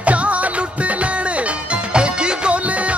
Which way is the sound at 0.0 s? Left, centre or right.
Right.